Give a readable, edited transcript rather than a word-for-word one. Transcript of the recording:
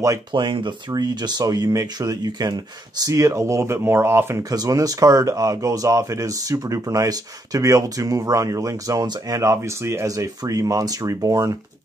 Like playing the 3 just so you make sure that you can see it a little bit more often, because when this card goes off, it is super duper nice to be able to move around your link zones, and obviously as a free Monster Reborn.